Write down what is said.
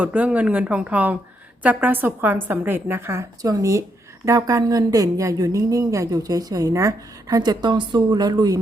เรื่องเงินเงินทองทองจะประสบความสำเร็จนะคะ ช่วงนี้ ดาวการเงินเด่นอย่าอยู่นิ่งๆ อย่าอยู่เฉยๆนะ ท่านจะต้องสู้และลุย